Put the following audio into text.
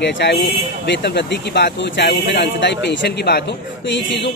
चाहे वो वेतन वृद्धि की बात हो, चाहे वो फिर अंशदायी पेंशन की बात हो, तो इन चीज़ों।